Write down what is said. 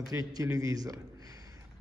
Смотреть телевизор.